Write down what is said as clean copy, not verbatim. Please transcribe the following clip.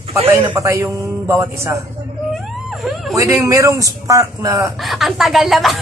Patay na patay yung bawat isa. Pwedeng merong spark na Ang tagal naman.